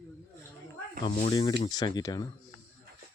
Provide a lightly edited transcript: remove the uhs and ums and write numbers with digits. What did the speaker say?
Ammonium കൂടി mix ആക്കിയിട്ടാണ്.